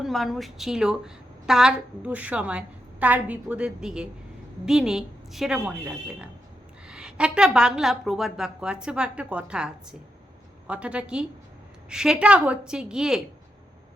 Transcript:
মানুষ ছিল তার দুঃসময়, তার বিপদের দিকে দিনে, সেটা মনে রাখবে না। একটা বাংলা প্রবাদ বাক্য আছে বা একটা কথা আছে, কথাটা কি? সেটা হচ্ছে গিয়ে,